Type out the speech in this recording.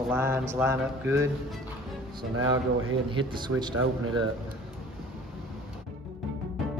The lines line up good. So now I'll go ahead and hit the switch to open it up.